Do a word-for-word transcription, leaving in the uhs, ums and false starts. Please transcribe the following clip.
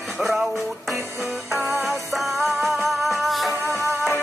เราจิตอาสา